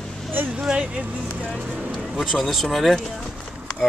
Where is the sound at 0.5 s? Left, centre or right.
Centre.